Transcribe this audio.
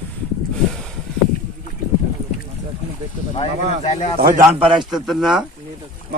তখন ডান পারে আসতে না।